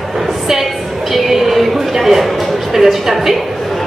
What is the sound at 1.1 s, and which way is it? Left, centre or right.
A woman's voice, centre.